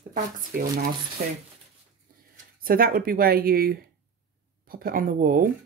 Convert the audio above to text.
The bags feel nice too. So that would be where you pop it on the wall.